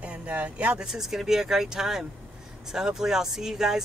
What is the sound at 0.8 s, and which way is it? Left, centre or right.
Speech, centre.